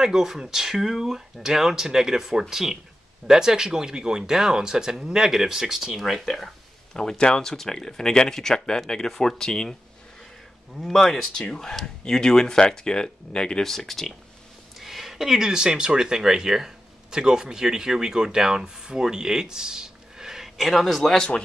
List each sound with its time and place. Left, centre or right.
0.0 s speech: centre
10.8 s speech: centre
13.7 s speech: centre
21.1 s speech: centre